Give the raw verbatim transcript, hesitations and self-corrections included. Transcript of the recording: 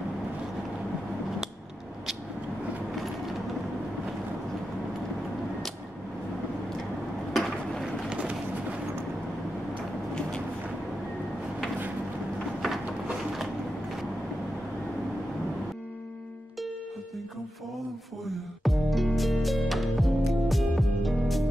I think I'm falling for you.